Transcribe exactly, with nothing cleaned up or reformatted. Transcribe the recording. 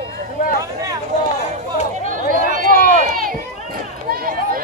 Two out. One.